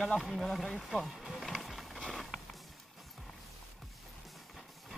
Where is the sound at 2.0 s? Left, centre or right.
Centre.